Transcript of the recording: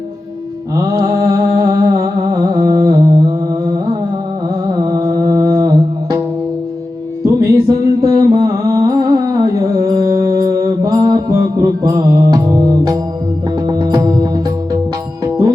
आ तुम्ही संत माय बाप कृपावंत.